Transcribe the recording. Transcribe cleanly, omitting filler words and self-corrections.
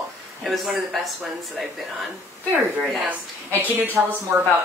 It was one of the best ones that I've been on. Very, very nice. And can you tell us more about